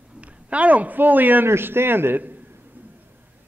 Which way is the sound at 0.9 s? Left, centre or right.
Right.